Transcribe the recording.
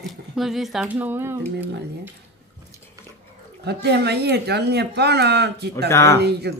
Nó đi sao nó. Có tiền mà ý cho nhà bao nó chỉ tập này.